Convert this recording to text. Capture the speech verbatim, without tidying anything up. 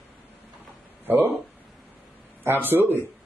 Hello? Absolutely.